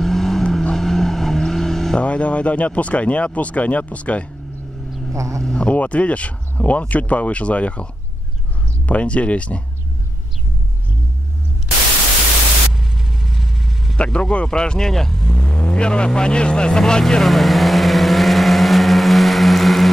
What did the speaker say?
Давай, давай, давай, не отпускай, не отпускай, не отпускай. Ага. Вот, видишь, он чуть повыше заехал. Поинтересней. Так, другое упражнение. Первое пониженное, заблокированное.